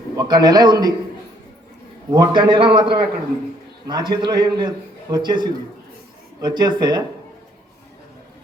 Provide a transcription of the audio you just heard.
ఒక్క నెల ఉంది, ఒక్క నెల మాత్రమే అక్కడ ఉంది. నా చేతిలో ఏం లేదు, వచ్చేసింది. వచ్చేస్తే.